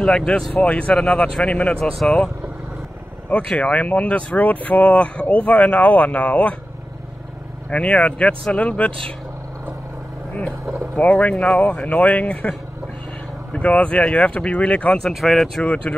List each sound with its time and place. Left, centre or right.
0.0 s speech: centre
0.6 s speech: left
3.3 s speech: left
7.7 s speech: left
11.0 s speech: left
15.0 s speech: centre
15.6 s speech: left